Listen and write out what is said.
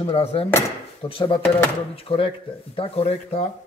Razem to trzeba teraz zrobić korektę. I ta korekta